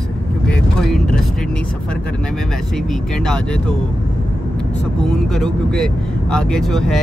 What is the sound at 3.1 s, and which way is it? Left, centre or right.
Speech, centre.